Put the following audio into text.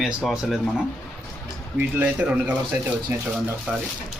వేసుకోవసరం లేదు మనం. వీటిలో అయితే రెండు కలర్స్ అయితే వచ్చినాయి చూడండి ఒకసారి.